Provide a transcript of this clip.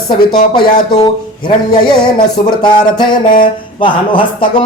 సవితోపయాతు హిరణ్యయేన సువృతారథేన వహనుహస్తగం.